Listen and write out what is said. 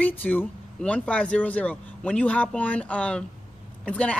21500. When you hop on, it's gonna